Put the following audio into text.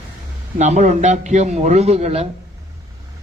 നമ്മളുണ്ടാക്കിയ മുറിവുകൾ.